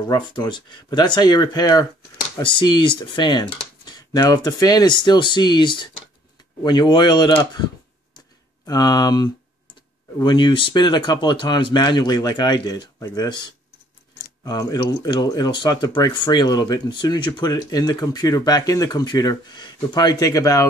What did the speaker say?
Rough noise. But that's how you repair a seized fan. Now, if the fan is still seized, when you oil it up, when you spin it a couple of times manually, like I did, like this, it'll start to break free a little bit. And as soon as you put it in the computer, back in the computer, it'll probably take about